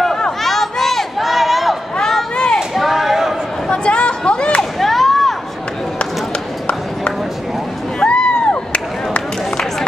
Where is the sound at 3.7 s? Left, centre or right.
Left.